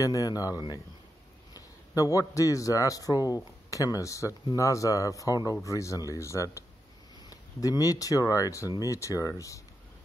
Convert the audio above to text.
DNA and RNA. Now, what these astrochemists at NASA have found out recently is that the meteorites and meteors